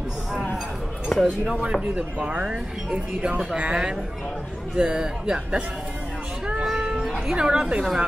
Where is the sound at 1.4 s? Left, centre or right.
Right.